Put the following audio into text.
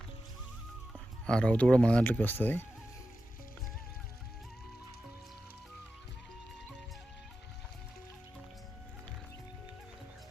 ఆ రౌతు కూడా మన దాంట్లోకి వస్తుంది.